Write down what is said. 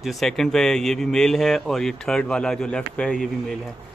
जो सेकंड पे है ये भी मेल है और ये थर्ड वाला जो लेफ़्ट पे है ये भी मेल है।